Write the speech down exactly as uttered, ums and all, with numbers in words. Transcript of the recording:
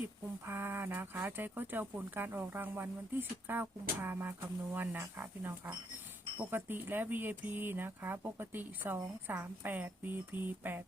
กุมภานะคะ ใจก็จะเอาผลการออกรางวัลวันที่ สิบเก้า กุมภามาคำนวณนะคะ พี่น้องค่ะ ปกติและ VIP นะคะ ปกติ สอง สาม แปด VIP แปด